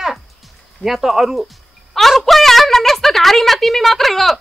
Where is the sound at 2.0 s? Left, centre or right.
Centre.